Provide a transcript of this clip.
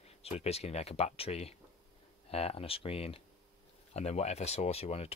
So it's basically like a battery and a screen, and then whatever source you wanted to.